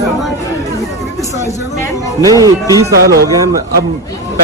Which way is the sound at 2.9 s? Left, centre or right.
Right.